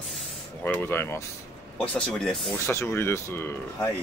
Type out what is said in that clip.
おはようございます。お久しぶりです。お久しぶりです。はい。